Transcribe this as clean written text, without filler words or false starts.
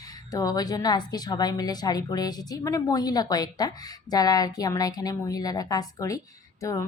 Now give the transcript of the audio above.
তো ওই জন্য আজকে সবাই মিলে শাড়ি পরে এসেছি, মানে মহিলা কয়েকটা, যারা আর কি আমরা এখানে মহিলারা কাজ করি। তো।